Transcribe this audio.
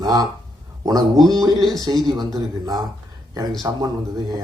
உனக்கு உண்மையிலே செய்தி வந்திருக்குன்னா எனக்கு சம்மன் வந்தது. என்.